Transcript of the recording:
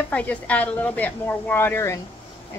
I just add a little bit more water and